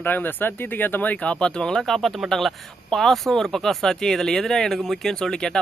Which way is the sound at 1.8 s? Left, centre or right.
Centre.